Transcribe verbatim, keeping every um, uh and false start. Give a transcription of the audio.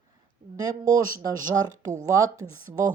Не можна жартувати з вогнем.